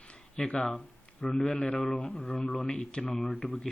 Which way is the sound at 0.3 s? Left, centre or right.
Left.